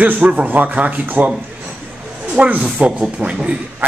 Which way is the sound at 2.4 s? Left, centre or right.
Right.